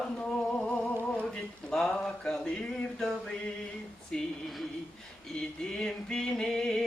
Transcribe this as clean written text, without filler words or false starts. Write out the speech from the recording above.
Давно відплакали вдовиці, і дим війни.